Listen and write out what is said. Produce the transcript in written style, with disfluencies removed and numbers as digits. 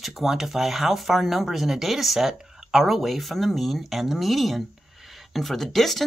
To quantify how far numbers in a data set are away from the mean and the median. And for the distance